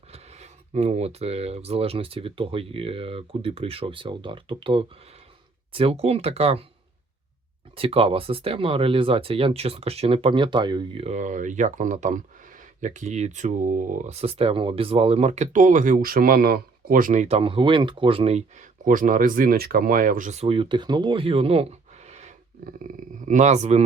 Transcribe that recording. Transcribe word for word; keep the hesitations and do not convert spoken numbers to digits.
Ну, от, е, в залежності від того, е, куди прийшовся удар. Тобто цілком така цікава система реалізації. Я, чесно кажучи, не пам'ятаю, е, як вона там, як її цю систему обізвали маркетологи. У Shimano кожний там гвинт, кожний, кожна резиночка має вже свою технологію. Ну, назви.